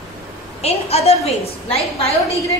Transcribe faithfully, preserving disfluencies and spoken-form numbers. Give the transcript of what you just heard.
In other ways like biodegradable.